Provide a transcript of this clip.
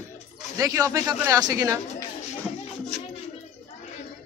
দেখি অপেক্ষা করে আসে কিনা।